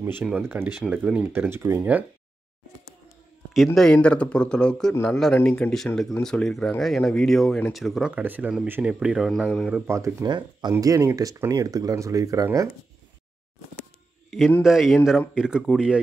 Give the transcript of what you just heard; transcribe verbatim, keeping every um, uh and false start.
Machine வந்து கண்டிஷனில் இருக்குது நீங்கள் தெரிஞ்சுக்குவீங்க. இந்த இயந்திரத்தை பொறுத்தளவுக்கு நல்ல ரன்னிங் கண்டிஷனில் இருக்குதுன்னு சொல்லியிருக்கிறாங்க. ஏன்னா வீடியோ இணைச்சிருக்கிறோம், கடைசியில் அந்த மிஷின் எப்படி ரன் ஆகுதுங்கிறத பார்த்துக்குங்க. அங்கேயே நீங்கள் டெஸ்ட் பண்ணி எடுத்துக்கலாம்னு சொல்லியிருக்கிறாங்க. இந்த இயந்திரம் இருக்கக்கூடிய